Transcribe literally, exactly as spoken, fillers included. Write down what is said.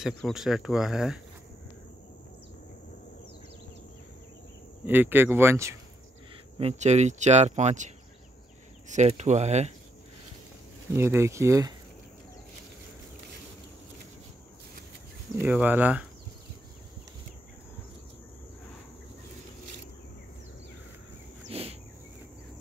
से fruit set हुआ है। एक एक बंच में चेरी चार पांच सेट हुआ है। ये देखिए, ये वाला।